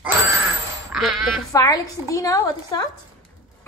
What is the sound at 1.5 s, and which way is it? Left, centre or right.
A child's voice, centre.